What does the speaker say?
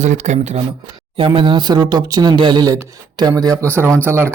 काय मित्रांनो, या मैदानात सर्व टॉपची नंदी आलेले आहेत. त्यामध्ये आपला सर्वांचा लाडका.